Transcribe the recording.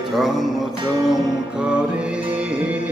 চমচম করে।